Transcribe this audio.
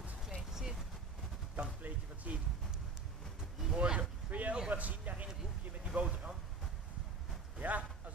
Het kleedje zit. Kan het kleedje wat zien? Mooi zo. Kun jij ook wat zien daar in het hoekje met die boterham? Ja? Als